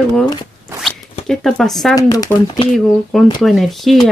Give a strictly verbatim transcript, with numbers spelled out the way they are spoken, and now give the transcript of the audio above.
¿Qué está pasando contigo, con tu energía?